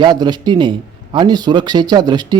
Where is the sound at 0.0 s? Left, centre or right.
Centre.